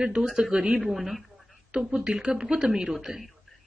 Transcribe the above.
दोस्त गरीब हो ना तो वो दिल का बहुत अमीर होता है।